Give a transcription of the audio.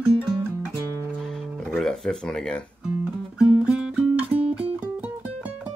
And go to that fifth one again.